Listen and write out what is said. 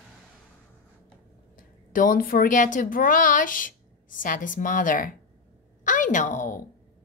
Don't forget to brush, said his mother. I know.